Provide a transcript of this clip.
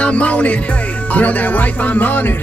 I'm on it. All of that wife, I'm on it.